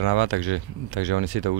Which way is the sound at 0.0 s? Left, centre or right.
Right.